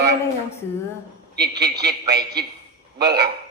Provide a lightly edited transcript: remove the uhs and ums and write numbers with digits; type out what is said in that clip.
อยู่ในหนังสือ คิดคิดคิดไปคิดเบิ่งเอา